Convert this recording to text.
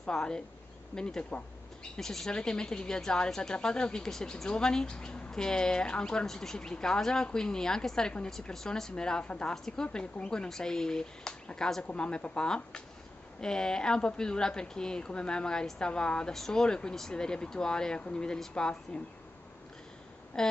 Fare, venite qua. Nel senso, se avete in mente di viaggiare, eccetera, fatelo finché siete giovani, che ancora non siete usciti di casa, quindi anche stare con 10 persone sembrerà fantastico, perché comunque non sei a casa con mamma e papà. È un po' più dura per chi come me magari stava da solo e quindi si deve riabituare a condividere gli spazi.